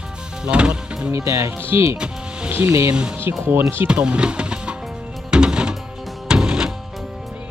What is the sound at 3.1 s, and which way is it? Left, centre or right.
Speech, right.